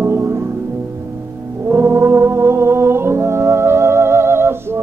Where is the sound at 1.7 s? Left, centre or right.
Right.